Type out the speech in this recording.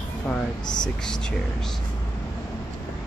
5, 6 chairs.